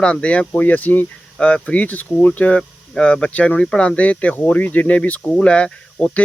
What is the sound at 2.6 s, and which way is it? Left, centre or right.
Speech, left.